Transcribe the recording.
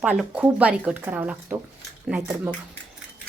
पालक खूप बारीक कट करावा लागतो, नाहीतर मग.